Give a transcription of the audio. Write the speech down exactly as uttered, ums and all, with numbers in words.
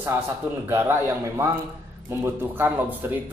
Salah satu negara yang memang membutuhkan lobster itu.